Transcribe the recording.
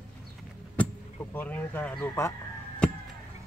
Conforme sa lupa.